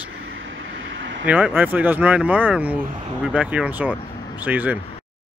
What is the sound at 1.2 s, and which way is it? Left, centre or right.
Speech, centre.